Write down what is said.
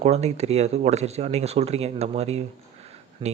குழந்தைக்கு தெரியாது, உடச்சிருச்சு. நீங்கள் சொல்கிறீங்க இந்த மாதிரி.